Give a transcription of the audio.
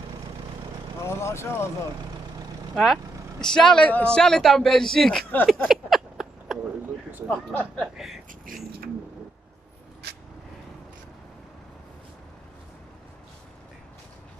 Hein? Charles est en Belgique.